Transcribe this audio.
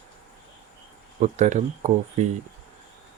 ഉത്തരം കോഫി.